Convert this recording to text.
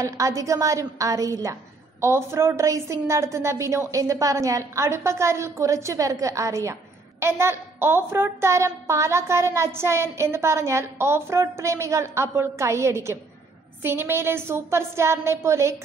അധികമാരും അറിയില്ല. Off road racing നടത്തുന്ന ബിനോ എന്ന് പറഞ്ഞാൽ അടുപ്പക്കാരിൽ കുറച്ചു പേർക്ക് അറിയാം. എന്നാൽ ഓഫ് റോഡ് താരം പാലാക്കാരൻ അച്ചായൻ എന്ന് പറഞ്ഞാൽ ഓഫ് റോഡ് പ്രേമികൾ അപ്പോൾ കൈയടിക്കും. സിനിമയിലെ സൂപ്പർ സ്റ്റാറിനെ പോലെ.